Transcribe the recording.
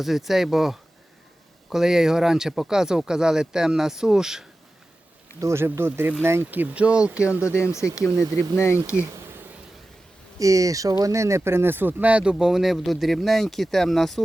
Цей, бо коли я його раніше показував, казали, темна суш. Дуже будуть дрібненькі бджолки, он додивимося, які вони дрібненькі. І що вони не принесуть меду, бо вони будуть дрібненькі, темна суш.